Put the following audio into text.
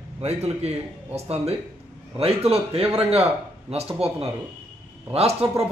రైతులకి వస్తుంది. రైతులు తీవ్రంగా నష్టపోతున్నారు. రాష్ట్ర ప్రభుత్వం.